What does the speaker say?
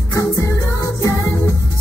คงจะรู้กัน